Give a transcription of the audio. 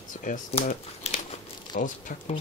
Zuerst mal auspacken.